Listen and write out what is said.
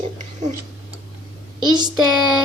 İşte.